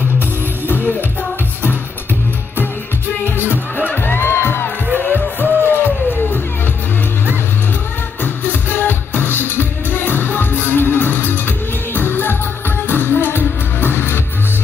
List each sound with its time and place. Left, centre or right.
3.3 s music: left
8.2 s music: left